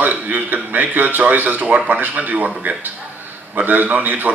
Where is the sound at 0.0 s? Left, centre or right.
Right.